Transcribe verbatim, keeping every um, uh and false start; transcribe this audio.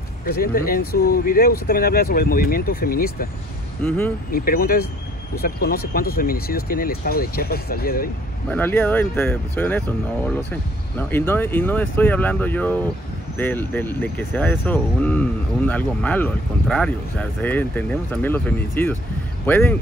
Presidente, uh-huh. En su video usted también habla sobre el movimiento feminista. Uh-huh. Mi pregunta es, ¿usted conoce cuántos feminicidios tiene el estado de Chiapas hasta el día de hoy? Bueno, al día de hoy, te soy honesto, no lo sé, ¿no? Y no, y no estoy hablando yo de, de, de que sea eso un, un algo malo, al contrario, o sea, entendemos también los feminicidios. Pueden